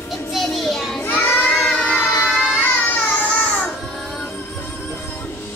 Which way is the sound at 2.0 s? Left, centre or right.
Left.